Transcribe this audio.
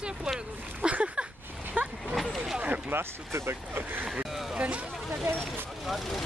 Нащо ти так?